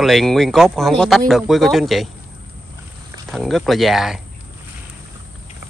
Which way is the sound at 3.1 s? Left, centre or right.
Centre.